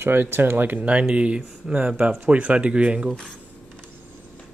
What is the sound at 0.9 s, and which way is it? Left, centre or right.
Speech, right.